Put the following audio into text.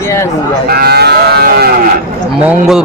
মঙ্গল।